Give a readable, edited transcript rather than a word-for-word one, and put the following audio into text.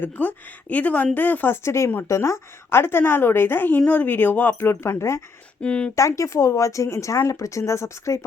இருக்கும். இது வந்து ஃபஸ்ட்டு டே மட்டும்தான். அடுத்த நாளோட இதை இன்னொரு வீடியோவாக அப்லோட் பண்ணுறேன். Thank you for வாட்சிங். என் சேனலை பிடிச்சிருந்தா சப்ஸ்கிரைப்.